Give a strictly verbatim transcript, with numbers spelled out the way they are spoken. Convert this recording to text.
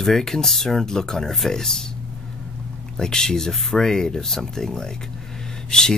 A very concerned look on her face. Like she's afraid of something, like she's